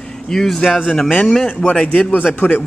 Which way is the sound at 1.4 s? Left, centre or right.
Left.